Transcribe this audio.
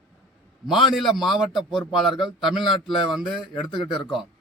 மாநில மாவட்ட பொறுப்பாளர்கள் தமிழ்நாட்டில் வந்து எடுத்துக்கிட்டு இருக்கோம்.